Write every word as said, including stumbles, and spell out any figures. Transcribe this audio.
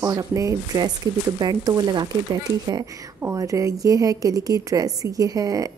और अपने ड्रेस की भी, तो बैंड तो वो लगा के बैठी है। और ये है केली की ड्रेस, ये है।